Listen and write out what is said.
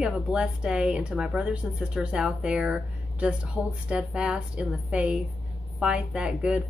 You have a blessed day, and to my brothers and sisters out there, just hold steadfast in the faith, fight that good